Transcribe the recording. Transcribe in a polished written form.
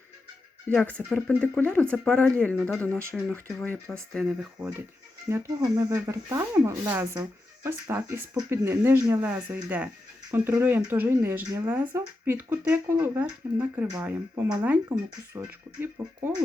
Як це? Перпендикулярно, це паралельно, да, до нашої ногтьової пластини виходить. Для того ми вивертаємо лезо ось так, із попід нижнє лезо йде. Контролюємо теж і нижнє лезо, під кутикулу, верхнім накриваємо по маленькому кусочку і по колу.